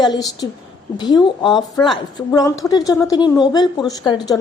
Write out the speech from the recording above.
Idealist view of life গ্রন্থটির জন্য তিনি নোবেল পুরস্কারের জন্য।